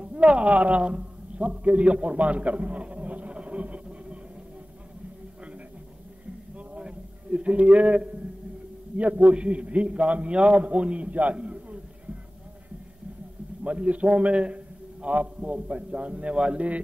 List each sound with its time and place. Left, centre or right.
0.0 s a man's voice: right
6.7 s a sound: right
8.9 s a man's voice: right
13.7 s a man's voice: right